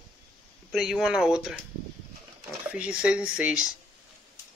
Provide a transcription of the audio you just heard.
Prendi uma na outra. Pronto, fiz de 6 em 6.